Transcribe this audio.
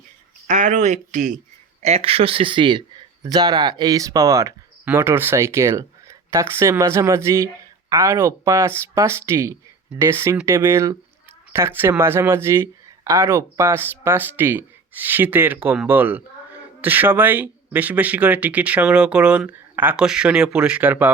আরও একটি 100 সিসির যারা এইচ পাওয়ার মোটর সাইকেল। থাকছে মাঝামাঝি আরও পাঁচটি ড্রেসিং টেবিল। থাকছে মাঝামাঝি আরও পাঁচটি শীতের কম্বল। তো সবাই বেশি বেশি করে টিকিট সংগ্রহ করুন আকর্ষণীয় পুরস্কার পাওয়া।